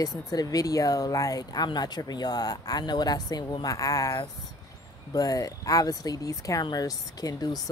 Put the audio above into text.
Listen to the video, like, I'm not tripping, y'all. I know what I seen with my eyes, but obviously these cameras can do so.